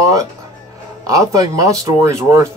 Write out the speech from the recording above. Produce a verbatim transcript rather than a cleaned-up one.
What? I think my story's worth